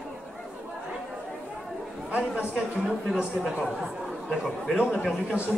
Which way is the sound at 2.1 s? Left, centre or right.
Right.